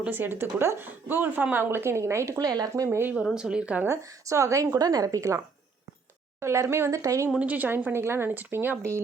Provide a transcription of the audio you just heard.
Photos எடுத்து கூட Google form அவங்களுக்கு இன்றைக்கி நைட்டுக்குள்ளே எல்லாருக்குமே மெயில் வரும்னு சொல்லியிருக்காங்க. ஸோ அகைன் கூட நிரப்பிக்கலாம். எல்லாருமே வந்து டைமிங் முடிஞ்சு ஜாயின் பண்ணிக்கலாம்னு நினச்சிருப்பீங்க. அப்படி.